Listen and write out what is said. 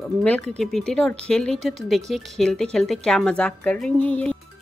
Milk के पीते रहे और खेल रही थी। तो देखिए खेलते खेलते क्या मजाक कर रही हैं ये।